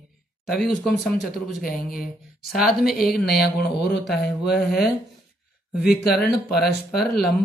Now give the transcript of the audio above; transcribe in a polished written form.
तभी उसको हम समचतुर्भुज कहेंगे। साथ में एक नया गुण और होता है, वह है विकर्ण परस्पर लंब।